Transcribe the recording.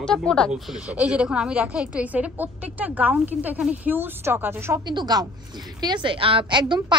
Product এই যে দেখুন, আমি দেখাই একটু এই সাইডে, প্রত্যেকটা গাউন কিন্তু এখানে হিউজ স্টক আছে, সব কিন্তু গাউন, ঠিক আছে? একদম।